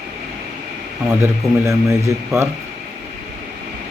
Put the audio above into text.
আমাদের Comilla magic park.